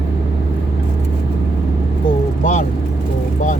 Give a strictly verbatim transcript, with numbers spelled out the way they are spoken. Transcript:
โกบอนโกบอน.